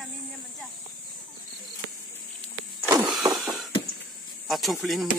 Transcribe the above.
Atchongpilin.